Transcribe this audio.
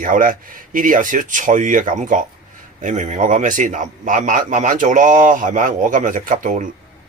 候咧，呢啲有少少脆嘅感覺。你明唔明我講咩先？嗱，慢慢慢慢做咯，係咪？我今日就急到。